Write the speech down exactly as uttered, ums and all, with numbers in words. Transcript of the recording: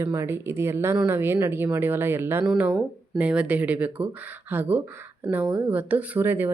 ಮಾಡಿ ಇದು ಎಲ್ಲನೂ ನಾವು ಏನು ಅಡುಗೆ ಮಾಡೀವಲ್ಲ ಎಲ್ಲನೂ ನಾವು ನೈವೇದ್ಯ ಹಿಡಿಬೇಕು. ಹಾಗೂ ನಾವು ಇವತ್ತು ಸೂರ್ಯದೇವ.